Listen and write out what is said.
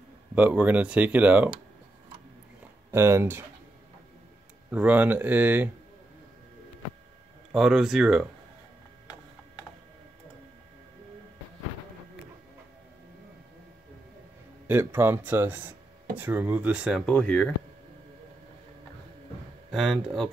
But we're going to take it out and run a AutoZero. It prompts us to remove the sample here, and I'll